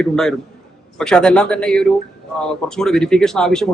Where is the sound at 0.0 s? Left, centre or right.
Centre.